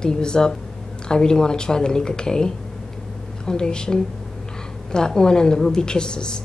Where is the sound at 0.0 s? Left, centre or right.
Centre.